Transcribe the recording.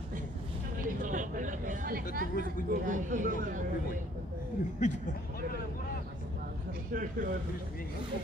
Это вроде бы не прямой.